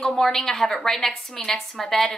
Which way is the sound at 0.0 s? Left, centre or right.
Centre.